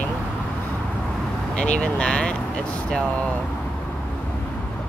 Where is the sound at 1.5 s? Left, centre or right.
Centre.